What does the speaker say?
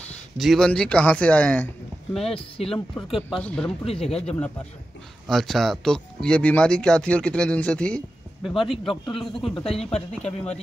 जीवन जी कहाँ से आए हैं? मैं सीलमपुर के पास ब्रह्मपुरी जगह है, जमुना पार। अच्छा, तो ये बीमारी क्या थी और कितने दिन से थी? बीमारी डॉक्टर लोग तो कोई बता ही नहीं पा रहे थे क्या बीमारी।